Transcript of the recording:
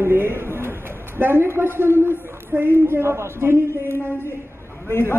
Bey, Dernek Başkanımız Sayın Cemil Değirmenci Beyefendi.